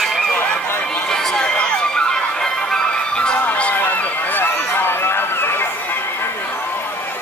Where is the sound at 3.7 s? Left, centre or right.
Left.